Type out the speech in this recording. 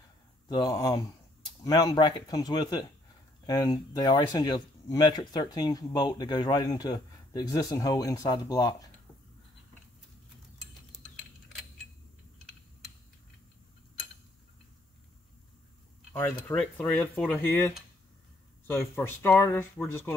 The mounting bracket comes with it, and they already send you a metric 13 bolt that goes right into the existing hole inside the block. All right, the correct thread for the head. So for starters, we're just going